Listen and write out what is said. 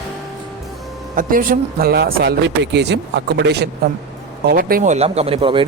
അത്യാവശ്യം നല്ല സാലറി പാക്കേജും അക്കോമഡേഷൻ, ഓവർ ടൈമും എല്ലാം കമ്പനി പ്രൊവൈഡ്.